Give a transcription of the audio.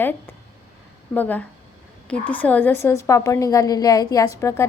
आहेत. बघा किती सहजासहज पापड निघालेले आहेत. याच प्रकारे.